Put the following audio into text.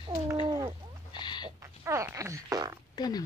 Tanaw.